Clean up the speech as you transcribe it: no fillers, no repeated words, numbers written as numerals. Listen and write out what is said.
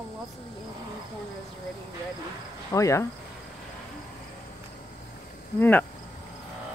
Lots of the Indian corn is already ready. Oh yeah. No.